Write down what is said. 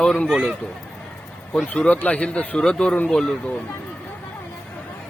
वरून बोलवतो. कोण सुरतला असेल तर सुरतवरून बोलवतो.